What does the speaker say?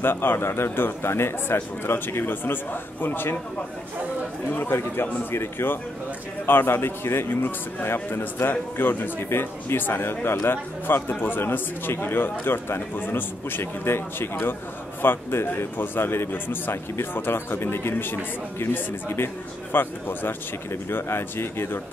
Arda arda 4 tane selfie fotoğraf çekebiliyorsunuz. Bunun için yumruk hareketi yapmanız gerekiyor. Arda arda iki kere yumruk sıkma yaptığınızda gördüğünüz gibi bir saniye aralıklarla farklı pozlarınız çekiliyor. 4 tane pozunuz bu şekilde çekiliyor. Farklı pozlar verebiliyorsunuz. Sanki bir fotoğraf kabinine girmişsiniz gibi farklı pozlar çekilebiliyor LG G4'te.